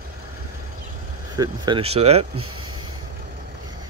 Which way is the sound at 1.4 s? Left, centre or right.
Centre.